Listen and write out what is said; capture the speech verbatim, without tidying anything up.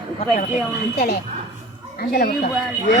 అంతేలే అంతేలే.